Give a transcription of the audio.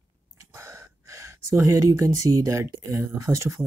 So here you can see that first of all